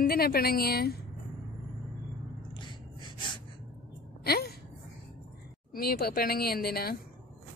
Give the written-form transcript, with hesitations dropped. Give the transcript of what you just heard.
എന്തിനാ പിണങ്ങിയേ? ഏ, മീ പിണങ്ങിയ എന്തിനാ?